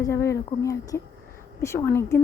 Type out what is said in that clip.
যাবে এরকমই আর কি। বেশ অনেকদিন।